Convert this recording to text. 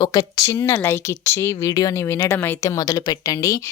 ఒక చిన్న లైక్ ఇచ్చి వీడియోని వినడం అయితే మొదలు పెట్టండి.